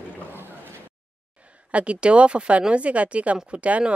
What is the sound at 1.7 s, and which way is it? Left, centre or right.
Speech, centre.